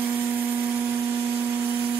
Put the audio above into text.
(no speech)